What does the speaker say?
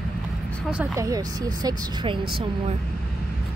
Sounds like I hear a CSX train somewhere.